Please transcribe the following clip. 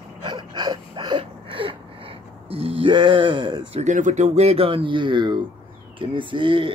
Yes, we're gonna put the wig on you. Can you see?